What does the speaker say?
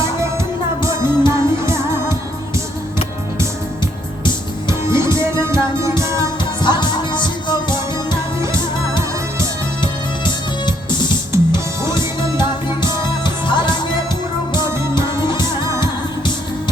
끝나버린 남이가 이제는 남이가 사랑이 식어버린 남이가 우리는 남이가 사랑에 울어버린 남이가.